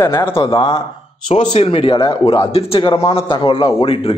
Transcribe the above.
நேரத்தில் தான் சோசியல் மீடியாவில் ஒரு அதிர்ச்சிகரமான தகவல்லாம் ஓடிட்டு இருக்கு.